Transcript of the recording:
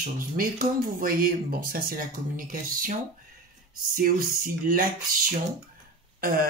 Chose. Mais comme vous voyez, bon, ça c'est la communication, c'est aussi l'action.